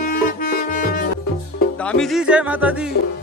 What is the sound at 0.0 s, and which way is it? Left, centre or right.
Music, left.